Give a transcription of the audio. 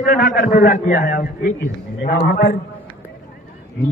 उठाकर पूरा किया है और एक ही मिलेगा वहां पर।